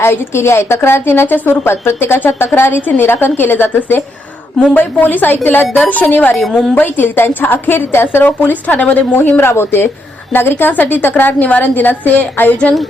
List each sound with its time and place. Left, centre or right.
0.0 s a woman's voice: left
2.8 s a woman's voice: left
6.5 s a woman's voice: centre
6.7 s a woman's voice: left
9.4 s a woman's voice: left